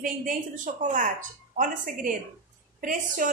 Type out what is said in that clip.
Vem dentro do chocolate. Olha o segredo. Pressiona.